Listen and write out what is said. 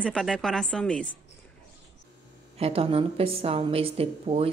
É para decoração mesmo. Retornando, pessoal, um mês depois.